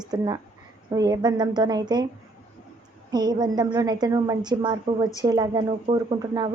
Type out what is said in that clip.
నువ్వు ఏ బంధంలోనైతే నువ్వు మంచి మార్పు వచ్చేలాగా నువ్వు కోరుకుంటున్నావు.